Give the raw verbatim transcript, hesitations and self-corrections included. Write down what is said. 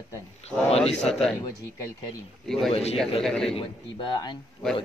Khalisatan. Liwajhikal karim. Liwajhikal karim. Wattiba'an.